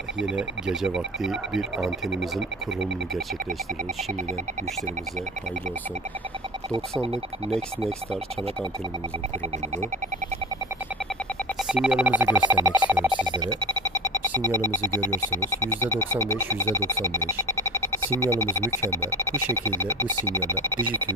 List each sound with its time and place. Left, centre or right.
0.3 s speech: centre
11.7 s telephone dialing: centre
13.2 s a sound: centre
15.9 s music: centre
17.6 s a sound: centre
18.4 s music: centre
20.6 s telephone dialing: centre